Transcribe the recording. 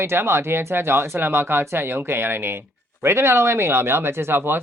တန်းမှာထင်ချက်ကြောင့်အစ္စလာမ်မာခါချက်ရုန်းကန်ရနိုင်တယ်။ပရိသတ်များလုံးပဲမင်္ဂလာများ Manchester Force။